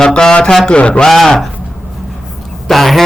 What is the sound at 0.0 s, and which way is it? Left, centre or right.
Speech, centre.